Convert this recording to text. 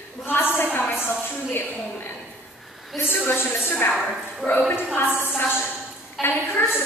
Were classes I found myself truly at home in. Mr. Bush and Mr. Bauer were open to class discussion and encouraged the